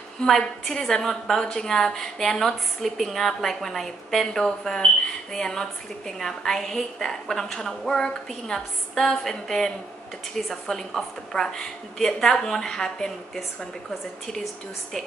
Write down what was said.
My titties are not bulging up, they are not slipping up like when I bend over, they are not slipping up. I hate that when I'm trying to work, picking up stuff, and then the titties are falling off the bra. That won't happen with this one because the titties do stay.